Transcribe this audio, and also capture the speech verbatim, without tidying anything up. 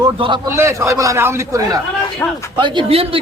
ধরা পড়লে সবাই বলে আমি আওয়ামী লীগ করি না, তাই কি বিএনপি?